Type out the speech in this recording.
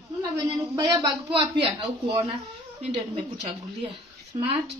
Unaona venye nikubuyia bag poa pia na hukuona. Mimi ndio nimekuchagulia. Smart.